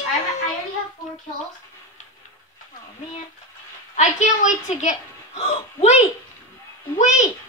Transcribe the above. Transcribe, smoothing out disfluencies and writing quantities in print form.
I already have 4 kills. Oh man. I can't wait to get... Wait! Wait!